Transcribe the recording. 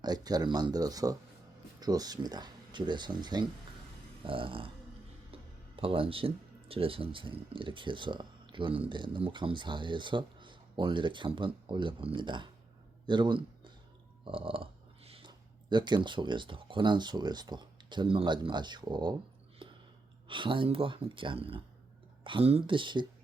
액자를 만들어서 주었습니다. 주례 선생, 박완신 주례 선생 이렇게 해서 주었는데 너무 감사해서 오늘 이렇게 한번 올려봅니다. 여러분, 역경 속에서도 고난 속에서도 절망하지 마시고 하나님과 함께하면 반드시.